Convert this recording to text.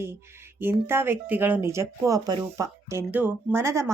ಇಂಥ ವ್ಯಕ್ತಿಗಳು ನಿಜಕ್ಕೂ ಅಪರೂಪ ಎಂದು ಮನದ.